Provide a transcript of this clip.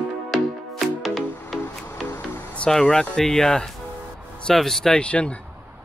So we're at the service station.